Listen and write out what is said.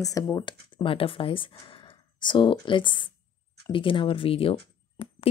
About butterflies. So let's begin our video.